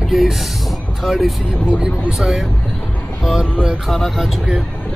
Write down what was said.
के इस third AC की बोगी में घुसा है और खाना खा चुके हैं।